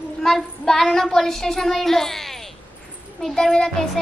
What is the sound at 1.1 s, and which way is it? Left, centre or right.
Child singing, centre.